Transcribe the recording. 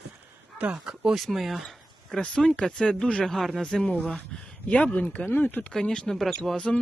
Так, ось моя красунька. Це дуже гарна зимова яблунька. Ну і тут, звісно, братва зо.